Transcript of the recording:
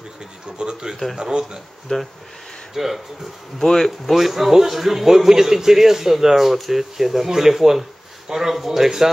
Приходить, лаборатория народная. Да. Да, тут Будет интересно, да, вот я тебе дам телефон. Поработать. Александр.